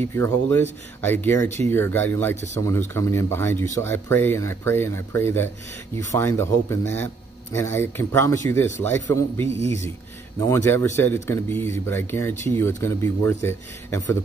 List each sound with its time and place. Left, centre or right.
0.0 s speech: centre
9.5 s speech: right
10.4 s speech: centre